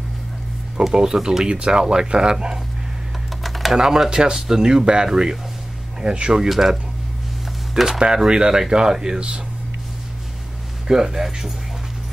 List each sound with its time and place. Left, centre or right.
0.8 s speech: centre
3.4 s typing: centre
3.7 s speech: centre
6.5 s speech: centre
8.0 s speech: right
10.9 s speech: centre